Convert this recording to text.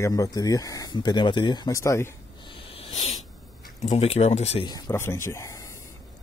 A bateria, não perder a bateria, mas tá aí. Vamos ver o que vai acontecer aí pra frente aí.